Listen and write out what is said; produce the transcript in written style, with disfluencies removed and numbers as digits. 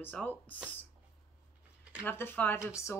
Results. We have the Five of Swords.